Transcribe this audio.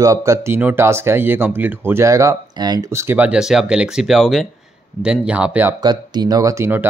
जो आपका तीनों टास्क है ये कंप्लीट हो जाएगा। एंड उसके बाद जैसे आप गैलेक्सी पे आओगे then यहाँ पे आपका तीनों का तीनों।